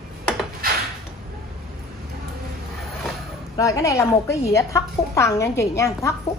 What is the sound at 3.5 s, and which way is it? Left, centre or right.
A woman's voice, centre.